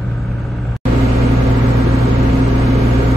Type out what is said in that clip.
(no speech)